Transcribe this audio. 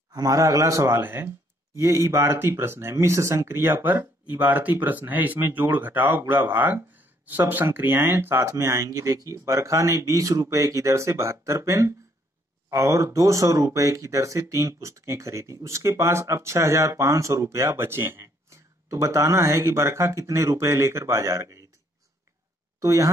हमारा अगला सवाल है, ये इबारती प्रश्न है, मिश्र संक्रिया पर इबारती प्रश्न है। इसमें जोड़ घटाव गुणा भाग सब संक्रियाएं साथ में आएंगी। देखिए, बरखा ने 20 रुपए की दर से 72 पेन और 200 रुपए की दर से 3 पुस्तकें खरीदी। उसके पास अब 6500 रुपया बचे हैं। तो बताना है कि बरखा कितने रुपए लेकर बाजार गई थी। तो यहाँ